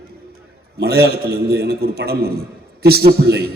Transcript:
மலையாளத்திலேருந்து எனக்கு ஒரு படம் வருது, கிருஷ்ணபிள்ளை.